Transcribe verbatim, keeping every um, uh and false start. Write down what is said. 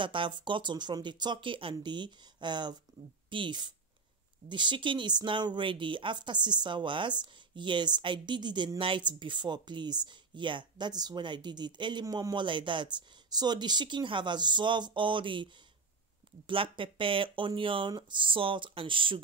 That I've gotten from the turkey and the uh, beef. The chicken is now ready after six hours. Yes, I did it the night before, please. Yeah, that is when I did it. Early more, more like that. So the chicken have absorbed all the black pepper, onion, salt, and sugar.